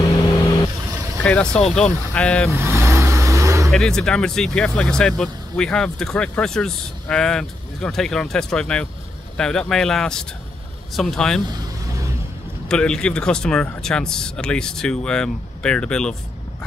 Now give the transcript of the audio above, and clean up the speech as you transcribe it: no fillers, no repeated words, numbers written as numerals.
Okay, that's all done. It is a damaged DPF, like I said, but we have the correct pressures and he's going to take it on test drive now. Now that may last some time, but it'll give the customer a chance at least to bear the bill of